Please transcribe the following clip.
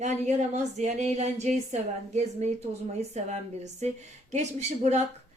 Yani yaramaz diyen, eğlenceyi seven, gezmeyi tozmayı seven birisi. Geçmişi bırak.